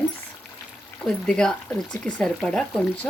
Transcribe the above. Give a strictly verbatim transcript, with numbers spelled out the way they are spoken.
కొద్దిగా రుచికి సరిపడా కొంచెం.